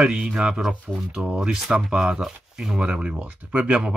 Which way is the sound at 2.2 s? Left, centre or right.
Centre.